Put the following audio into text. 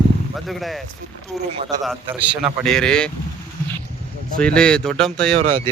ಬಂಧುಗಳೇ, ಸುತ್ತೂರು ಮಠದ ದರ್ಶನ ಪಡೆಯಿರಿ. ಸೊ ಇಲ್ಲಿ ದೊಡ್ಡಮ್ಮ ತಾಯಿಯವರ.